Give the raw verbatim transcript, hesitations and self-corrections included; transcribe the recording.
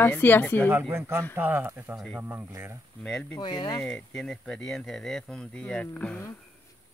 Así, así. Es algo encantada esa, Sí. esa manglera. Melvin tiene, tiene experiencia de eso un día mm. con...